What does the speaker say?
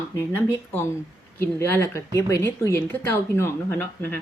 นี่น้ำพริกอ่องกินเหลือแล้วก็เก็บไว้ในตู้เย็นคือเก่าพี่น้องเนาะค่ะเนาะนะคะ